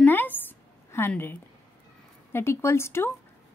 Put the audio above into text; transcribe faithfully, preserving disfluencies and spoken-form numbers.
As hundred, that equals to.